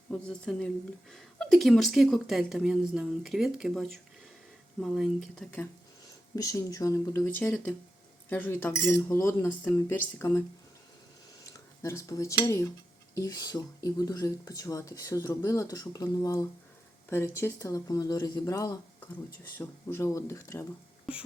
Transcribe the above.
От за це не люблю. Ну, такий морський коктейль, там, я не знаю, вон креветки бачу. Маленьке таке. Більше нічого не буду вечеряти. Я ж і так, блін, голодна з цими персиками. Зараз повечеряю і все. І буду вже відпочивати. Все зробила, то, що планувала. Перечистила, помидори зібрала. Коротше, все, вже віддих треба.